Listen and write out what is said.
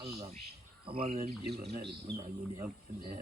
আল্লাহ, আমাদের জীবনের গুণাগুলি আপনি।